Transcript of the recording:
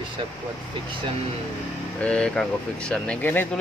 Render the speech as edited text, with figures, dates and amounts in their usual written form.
Bisa buat fiction. Kanggo fiction. Ning kene.